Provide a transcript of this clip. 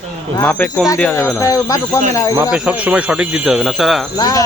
মাপে কম দেওয়া যাবে না, মাপে কমে না, মাপে সব সময় সঠিক দিতে হবে না ছাড়া। না।